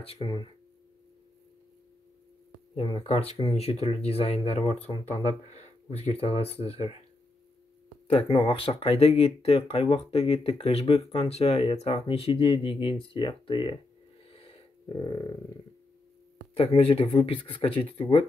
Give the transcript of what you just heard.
Карточканың, иә, мына карточканың неше түрлі дизайндары бар, соны таңдап өзгерте аласыздар. Так, мынау ақша қайда кетті, қай уақытта кетті, кэшбэк қанша, иә, сағат нешеде деген сияқты, иә. Так, мына жерде выписка скачать етуге болады.